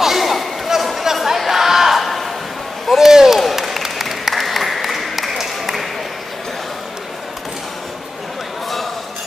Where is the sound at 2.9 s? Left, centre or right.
Centre.